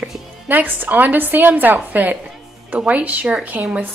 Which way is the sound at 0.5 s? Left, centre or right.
Right.